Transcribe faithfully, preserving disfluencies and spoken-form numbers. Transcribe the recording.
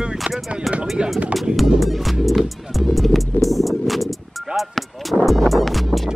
Got to, bro.